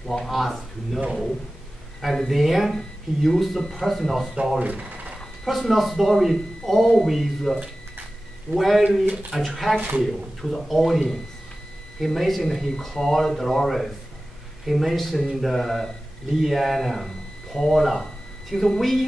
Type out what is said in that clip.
Want us to know. And then he used the personal story. Personal story always very attractive to the audience. He mentioned he called Dolores. He mentioned Lee Adam, Paula. Since we